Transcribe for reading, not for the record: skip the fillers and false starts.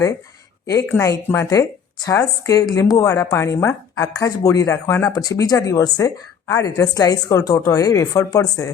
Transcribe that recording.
એક નાઇટ માટે છાશ કે લીંબુવાળા પાણીમાં આખા જ બોળી રાખવાના. પછી બીજા દિવસે આ રીતે સ્લાઇસ કરતો તો એ વેફર પડશે.